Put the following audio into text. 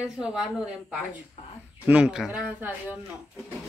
Sobarlo de empacho. Nunca. No, gracias a Dios no.